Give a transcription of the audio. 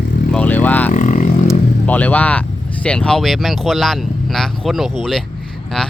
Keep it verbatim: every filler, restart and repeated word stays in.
บอกเลยว่า บอกเลยว่าเสียงท่อเวฟแม่งโคตรลั่นนะโคตรหนวกหูเลยนะ